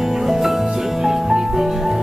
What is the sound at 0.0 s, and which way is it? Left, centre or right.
Music, centre.